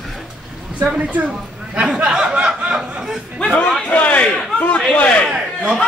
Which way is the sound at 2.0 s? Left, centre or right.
Centre.